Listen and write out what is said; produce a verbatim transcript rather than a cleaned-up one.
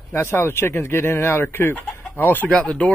That's how the chickens get in and out of their coop. I also got the door.